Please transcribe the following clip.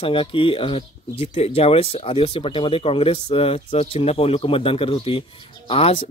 सांगा की जिथे ज्यावेळेस आदिवासी पट्ट्यामध्ये काँग्रेसचं चिन्ह पाहून लोक मतदान करत होती, आज.